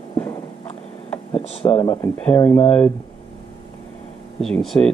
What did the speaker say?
Let's start him up in pairing mode. As you can see,